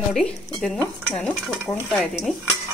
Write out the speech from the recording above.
ನೋಡಿ, ಇದನ್ನು ನಾನು ಹುರ್ಕೊಳ್ತಾ ಇದ್ದೀನಿ.